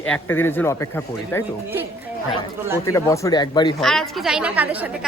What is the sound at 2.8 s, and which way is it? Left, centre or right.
Speech, centre.